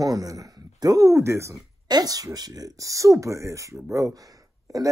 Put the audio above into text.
Woman, dude did some extra shit. Super extra, bro. And